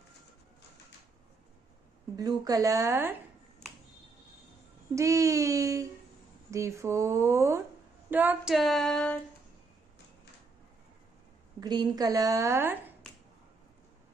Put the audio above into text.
Blue color. D. D for doctor. Green color.